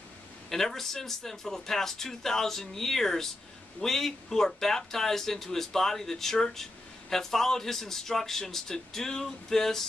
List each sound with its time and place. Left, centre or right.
0.5 s speech: centre